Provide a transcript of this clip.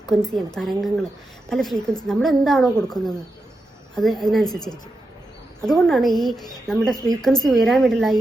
ഫ്രീക്വൻസിയാണ്, തരംഗങ്ങൾ, പല ഫ്രീക്വൻസി. നമ്മളെന്താണോ കൊടുക്കുന്നത് അത് അതിനനുസരിച്ചിരിക്കും. അതുകൊണ്ടാണ് ഈ നമ്മുടെ ഫ്രീക്വൻസി ഉയരാൻ വേണ്ടിയുള്ള.